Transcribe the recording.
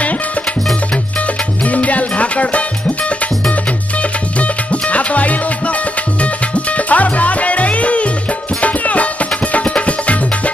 दीनदयाल धाकड़। हाँ तो आइए दोस्तों, और क्या कह रही?